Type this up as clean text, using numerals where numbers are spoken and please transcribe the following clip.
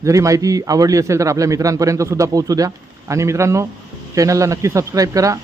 जरी माहिती आवडली असेल तर आपल्या मित्रांपर्यंत सुद्धा पोहोचू द्या आणि मित्रांनो, चॅनलला नक्की सबस्क्राईब करा.